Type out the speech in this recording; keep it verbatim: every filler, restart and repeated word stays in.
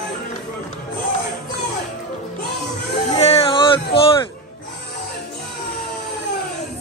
Yeah, hard point.